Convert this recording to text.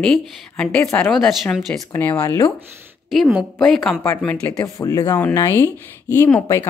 అంటే సర్వదర్శనం చేసుకునే వాళ్ళుకి 30 కంపార్ట్మెంట్లు అయితే ఫుల్గా ఉన్నాయి. ఈ 30.